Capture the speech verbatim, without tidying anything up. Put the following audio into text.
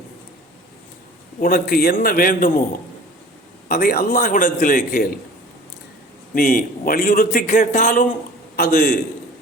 உனக்கு என்ன வேண்டுமோ அதை அல்லாஹ்விடத்திலே கேள். நீ வலியுறுத்தி கேட்டாலும் அது.